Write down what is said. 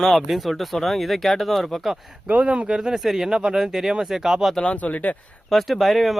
அப்படின்னு சொல்லிட்டு சொல்றாங்க. இதை கேட்டதும் ஒரு பக்கம் கௌதமுக்கு இருந்து சரி என்ன பண்றதுன்னு தெரியாம சரி காப்பாத்தலாம்னு சொல்லிட்டு ஃபர்ஸ்ட் பைரவி.